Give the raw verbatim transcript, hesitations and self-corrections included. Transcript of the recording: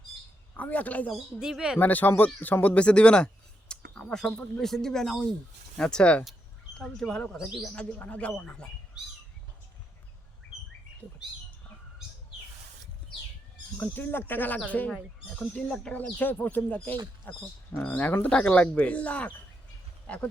আমি একলাই যাবো। দিবেন? মানে সম্পদ সম্পদ বেচে দিবে না? আমার সম্পদ বেশি দিবে না ওই। আচ্ছা। তা বলছি ভালো কথা, দিবে না দিবে না, যাবো না। ঠিক আছে। এখন তিন লাখ টাকা লাগছে, এখন তিন লাখ টাকা লাগছে পশ্চিম যাতে এখন। হ্যাঁ, এখন তো টাকা লাগবে। তিন লাখ এখন।